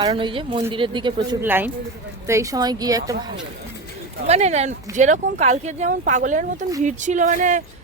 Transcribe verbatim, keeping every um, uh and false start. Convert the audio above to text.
কারণ ওই যে মন্দিরের দিকে প্রচুর লাইন, তো এই সময় গিয়ে একটা মানে যেরকম কালকের যেমন পাগলের মতন ভিড় ছিল, মানে।